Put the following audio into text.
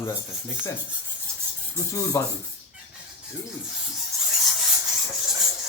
আছে, দেখছেন, প্রচুর বাদুর। এই।